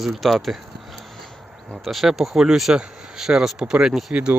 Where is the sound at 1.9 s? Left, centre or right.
Centre.